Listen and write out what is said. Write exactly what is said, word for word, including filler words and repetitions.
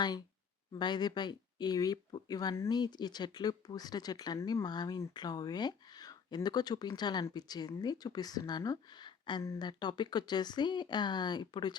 Hi, by the by, ఇవి ఇవన్నీ ఈ చెట్లు పూసిన చెట్లన్నీ మా ఇంట్లోవే. ఎందుకో చూపించాలనిపించింది, చూపిస్తున్నాను. And the topic వచ్చేసి ఇప్పుడు.